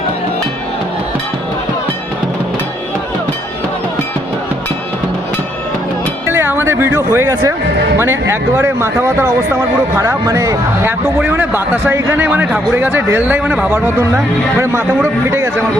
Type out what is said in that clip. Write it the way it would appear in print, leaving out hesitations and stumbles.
আমাদের ভিডিও হয়ে গেছে, মানে একবারে মাথা ব্যথার অবস্থা আমার পুরো খারাপ, মানে এত পরিমাণে বাতাসা এখানে, মানে ঠাকুরের কাছে ঢেল দেয়, মানে ভাবার মতন না, মানে মাথা পুরো ফেটে গেছে আমার।